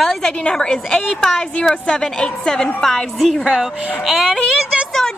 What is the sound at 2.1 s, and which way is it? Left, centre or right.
Speech, left.